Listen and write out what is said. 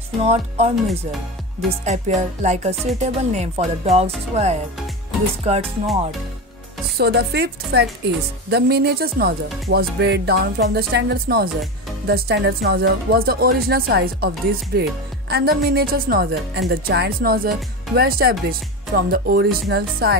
Snot or muzzle. This appears like a suitable name for the dog's square whiskered snout. So the fifth fact is, the miniature schnauzer was bred down from the standard schnauzer. The standard schnauzer was the original size of this breed, and the miniature schnauzer and the giant schnauzer were established from the original size.